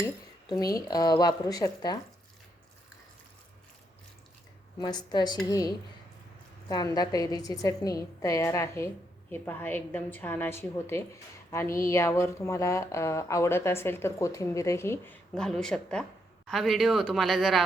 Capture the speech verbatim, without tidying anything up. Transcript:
तुम्ही वापरू शकता. मस्त अशी ही कांदा कैरीची चटणी तयार आहे. हे पहा, एकदम छान अशी होते आणि यावर तुम्हाला आवडत असेल तर कोथिंबीरही घालू शकता. हा व्हिडिओ तुम्हाला जर